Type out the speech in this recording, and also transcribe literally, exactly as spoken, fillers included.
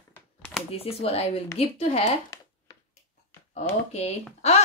So this is what I will give to her. Okay. Ah!